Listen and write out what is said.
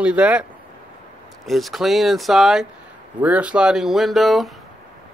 Only that, it's clean inside, rear sliding window.